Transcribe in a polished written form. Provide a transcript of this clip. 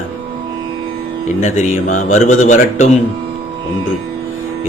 என்ன தெரியுமா? வருவது வரட்டும் ஒன்று.